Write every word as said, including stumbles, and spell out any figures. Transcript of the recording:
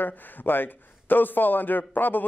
Like, those fall under probably.